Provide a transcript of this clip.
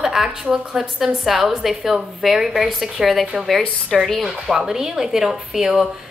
The actual clips themselves, they feel very, very secure. They feel very sturdy and quality. Like they don't feel